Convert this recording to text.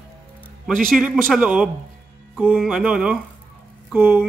Masisilip mo sa loob kung ano, no? Kung